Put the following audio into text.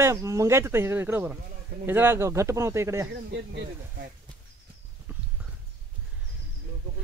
मुंग्या येतात इकडे बरं, हे जरा घट्ट पण होतं इकडे.